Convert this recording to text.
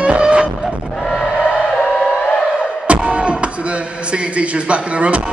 So the singing teacher is back in the room.